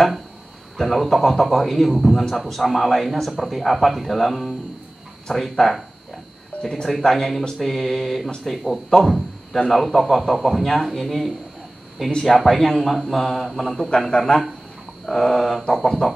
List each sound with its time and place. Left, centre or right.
0.7 s a man's voice: centre
9.0 s a sound: centre
9.7 s a man's voice: centre